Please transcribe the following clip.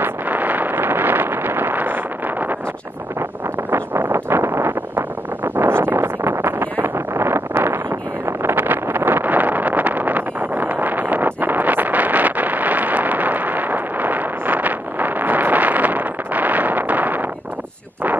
Eu acho que já foi muito, mas muito. Nos tempos em que eu criei, a Marinha era uma que realmente em todo o seu.